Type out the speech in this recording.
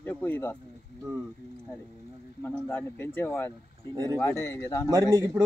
ఎక్కువ ఇది వస్తుంది. అది మనం దాన్ని పెంచే వాడే విధానం. మరి మీకు ఇప్పుడు.